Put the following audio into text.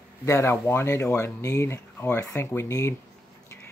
that I wanted or need or I think we need.